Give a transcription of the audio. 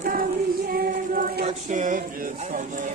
Bliźniego Jak siebie samego.